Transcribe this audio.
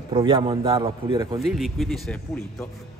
Proviamo ad andarlo a pulire con dei liquidi, se è pulito.